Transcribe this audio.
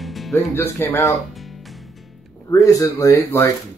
Thing just came out recently, like